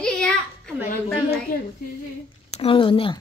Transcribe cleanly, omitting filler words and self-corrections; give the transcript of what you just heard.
Nè.